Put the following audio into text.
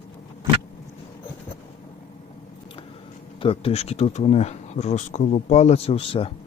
Так, трішки тут вони розколупали це все.